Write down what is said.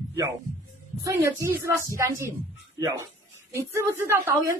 要。所以你的机器是不是要洗干净？要。你知不知道导演？